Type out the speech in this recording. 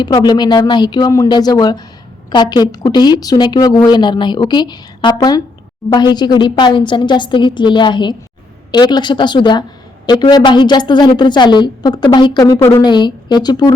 Problem येणार नाही किंवा मुंड्याजवळ काखेत कुठेही चुन्या किंवा घोळ येणार नाही. ओके, आपण बाहीची घडी 1.25 इंचाने जास्त घेतलेली आहे. एक लक्षात असू द्या, एक वेळ बाही जास्त झाली तरी चालेल, फक्त बाही कमी पडू नये याची पूर्ण.